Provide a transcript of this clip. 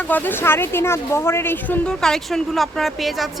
গজে 3.5 হাত বহরের এই সুন্দর কালেকশনগুলো আপনারা পেয়ে যাচ্ছেন।